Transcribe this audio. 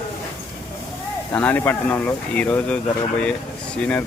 తెనాలి పట్టణంలో ఈరోజు జరగబోయే సీనియర్.